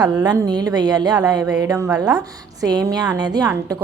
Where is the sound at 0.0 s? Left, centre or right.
Centre.